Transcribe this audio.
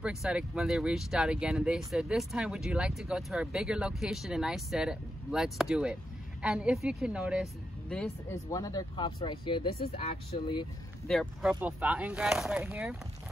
Excited when they reached out again and they said, this time, would you like to go to our bigger location? And I said, let's do it. And if you can notice, this is one of their crops right here. This is actually their purple fountaingrass right here.